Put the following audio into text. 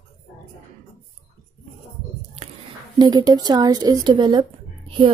Negative charge is developed here.